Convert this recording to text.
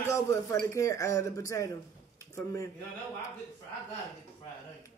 Go but for the potato for me. You know, I gotta get the fried onion.